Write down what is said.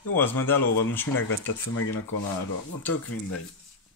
Jó, az majd elolvad, most minek vetted fel megint a kanálra? Na, tök mindegy.